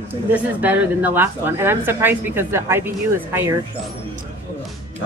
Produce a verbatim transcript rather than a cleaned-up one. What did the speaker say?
This is better than the last one, and I'm surprised because the I B U is higher.